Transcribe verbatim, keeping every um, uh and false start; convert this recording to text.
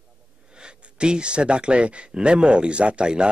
Ti se dakle ne moli za taj narod.